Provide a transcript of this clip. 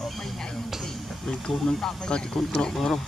លេងកូននឹងកើតជាកូនក្រកបរោះ។